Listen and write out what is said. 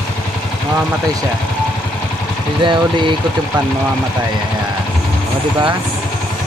Mamamatay siya. Hindi na uli ikot yung fan, mamamatay. Ayan. O, di ba?